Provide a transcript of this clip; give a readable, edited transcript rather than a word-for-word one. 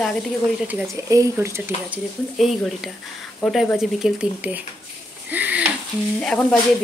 আগে থেকে ঘড়িটা ঠিক আছে, এই ঘড়িটা ঠিক আছে, দেখুন এই ঘড়িটা, ওটাই বাজে বিকেল 3টে, এখন বাজে।